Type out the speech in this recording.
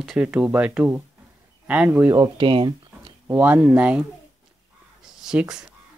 32 by 2, and we obtain 196.